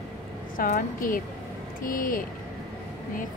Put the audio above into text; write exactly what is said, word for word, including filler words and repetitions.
ซ้อนกลีบที่ นี่